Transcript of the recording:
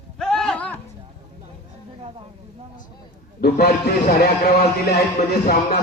दुपारचे 11:30 वाजलेले आहेत, म्हणजे सामना.